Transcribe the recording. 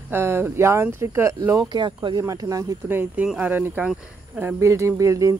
යාන්ත්‍රික ලෝකයක් වගේ මට නම් හිතුනේ. ඉතින් අර නිකන් බිල්ඩින් බිල්ඩින්.